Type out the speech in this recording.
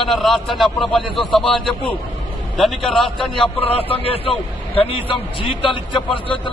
రాష్ట్రాన్ని అప్పుల పాలు చేసావు, సమాధానం చెప్పు. ధనిక రాష్ట్రాన్ని అప్పుల రాష్ట్రం చేసినావు. కనీసం జీతాలు ఇచ్చే పరిస్థితి.